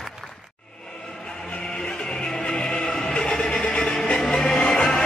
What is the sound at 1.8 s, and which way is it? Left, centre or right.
Music, left.